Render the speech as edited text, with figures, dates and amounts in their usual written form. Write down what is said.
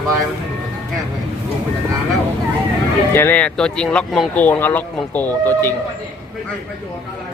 บายมันแห้งไปลงไปจากน้ำแล้ว อย่างนี้ตัวจริงล็อกมองโกนะครับล็อกมองโกตัวจริง ไม่มีประโยชน์อะไร